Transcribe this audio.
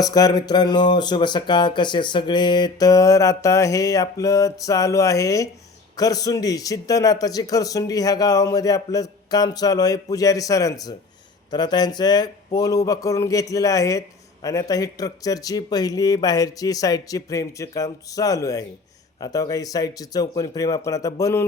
नमस्कार मित्रांनो, शुभ सकाळ. कसे सगळे? तर आता हे आपलं चालू आहे खरसुंडी, सिद्धनाथाची खरसुंडी ह्या गावामध्ये आपलं काम चालू आहे पुजारी सरांचं. तर आता यांचं पोल उभा करून घेतलेला आहेत आणि आता ही स्ट्रक्चरची पहिली बाहेरची साईडची फ्रेमचे काम चालू आहे. आता काही साईडची चौकोनी फ्रेम आपण आता बनवून.